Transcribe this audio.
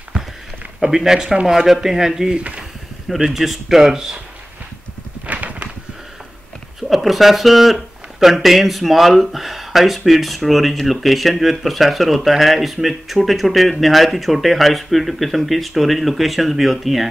अभी नेक्स्ट हम आ जाते हैं जी registers. So a processor contain small high speed storage location. जो एक प्रोसेसर होता है इसमें छोटे छोटे, निहायत ही छोटे हाई स्पीड किस्म की स्टोरेज लोकेशंस भी होती हैं।